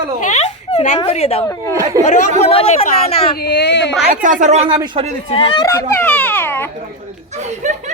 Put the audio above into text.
স্নান করিয়ে দাও। রং কোনো কথা না, না। আচ্ছা আচ্ছা, রং আমি সরিয়ে দিচ্ছি। হ্যাঁ, কিছু রং সরিয়ে দিচ্ছি।